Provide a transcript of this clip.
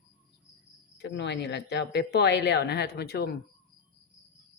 จักหน่อยนี่ล่ะจะเอาไปปล่อยแล้วนะคะท่านผู้ชม